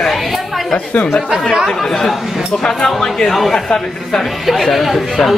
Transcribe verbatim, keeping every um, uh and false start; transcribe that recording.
That's soon. That's soon. We'll pass it out like in at seven fifty-seven. seven fifty-seven.